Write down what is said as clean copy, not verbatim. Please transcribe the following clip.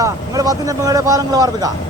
നിങ്ങൾ 10-ന്റെ മേലെ പാലങ്ങൾ വാർത്തുക.